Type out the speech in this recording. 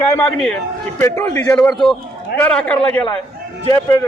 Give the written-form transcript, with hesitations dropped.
काय मागणी आहे की पेट्रोल डिझेलवर जो कर आकारला गेला आहे, जे